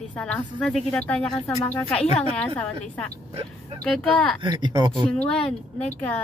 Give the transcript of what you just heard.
Lisa, langsung saja kita tanyakan sama kakak Ihang ya, sahabat Lisa. Kakak，请问那个。